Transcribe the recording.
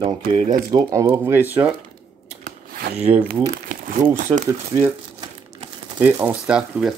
Donc, let's go. On va rouvrir ça. J'ouvre ça tout de suite. Et on start l'ouverture.